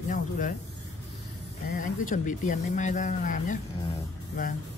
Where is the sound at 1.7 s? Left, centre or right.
Left.